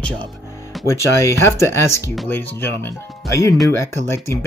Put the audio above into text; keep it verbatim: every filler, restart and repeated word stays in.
Up. Which I have to ask you, ladies and gentlemen, are you new at collecting